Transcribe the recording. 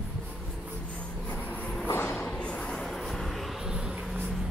(no speech)